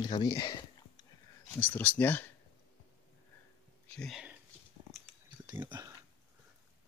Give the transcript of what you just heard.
Kami dan seterusnya. Okey. Kita tengok.